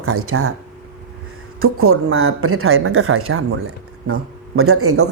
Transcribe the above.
ขายชาติ ทุกคนมาประเทศไทยมันก็ขายชาติหมดแหละเนาะ บ่าวยอดเองก็